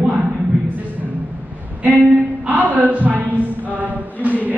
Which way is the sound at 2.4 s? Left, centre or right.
Right.